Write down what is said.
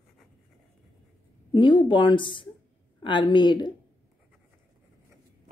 New bonds are made.